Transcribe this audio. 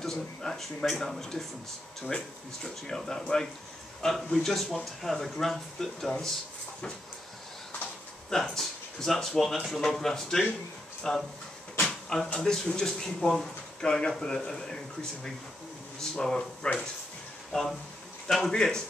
Doesn't actually make that much difference to it, you're stretching it up that way. We just want to have a graph that does that, because that's what natural log graphs do. And this would just keep on going up at an increasingly slower rate. That would be it.